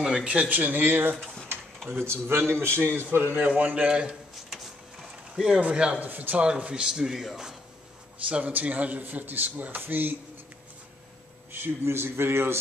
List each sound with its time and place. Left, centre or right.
0.0 s speech: centre
0.5 s a man's voice: right
3.3 s a man's voice: right
3.8 s a man's voice: centre
5.3 s a man's voice: centre
5.9 s a man's voice: right
6.3 s speech: right; by 7.5 s centre
8.3 s a man's voice: right
11.8 s a man's voice: right